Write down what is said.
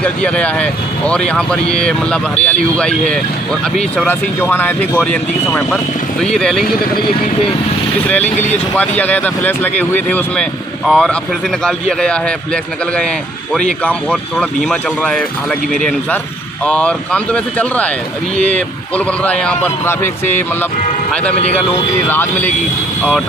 कर दिया गया है और यहाँ पर ये मतलब हरियाली उगाई है। और अभी शिवराज सिंह चौहान आए थे गौर जयंती के समय पर, तो ये रेलिंग जो दिख रही है पीछे, इस रेलिंग के लिए छुपा दिया गया था, फ्लैक्स लगे हुए थे उसमें, और अब फिर से निकाल दिया गया है, फ्लैक्स निकल गए हैं। और ये काम बहुत थोड़ा धीमा चल रहा है हालांकि मेरे अनुसार, और काम तो वैसे चल रहा है। अभी ये पुल बन रहा है, यहाँ पर ट्रैफिक से मतलब फ़ायदा मिलेगा लोगों के लिए, राहत मिलेगी और।